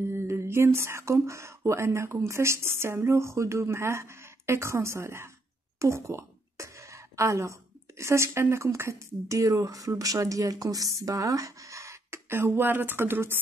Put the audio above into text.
اللي ننصحكم هو انكم فاش تستعملوه خذوا معاه écran solaire. Pourquoi؟ Alors فاش انكم كتديروه في البشرة ديالكم في الصباح، هو راه تقدروا.